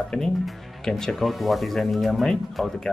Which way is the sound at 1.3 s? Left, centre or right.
Centre.